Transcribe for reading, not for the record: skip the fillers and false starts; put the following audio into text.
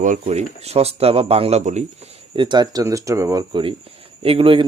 ব্যবহার করি, সস্তা বা বাংলা বলি, এই 4 ট্রানজিস্টর ব্যবহার করি। এগুলো।